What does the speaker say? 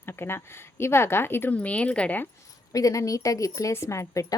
ಓಕೆನಾ? ಇವಾಗ ಇದ್ರ ಮೇಲ್ಗಡೆ ಇದನ್ನು ನೀಟಾಗಿ ಪ್ಲೇಸ್ ಮಾಡಿಬಿಟ್ಟು.